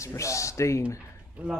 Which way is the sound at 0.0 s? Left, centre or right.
Left.